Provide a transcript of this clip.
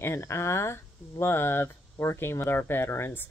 And I love working with our veterans.